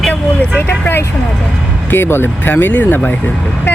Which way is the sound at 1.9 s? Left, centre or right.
Left.